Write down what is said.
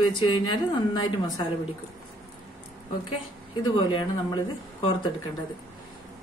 വെച്ച് കഴിഞ്ഞാൽ നന്നായിട്ട് മസാല പിടിക്കും. ഓക്കെ, ഇതുപോലെയാണ് നമ്മളിത് കോർത്തെടുക്കേണ്ടത്.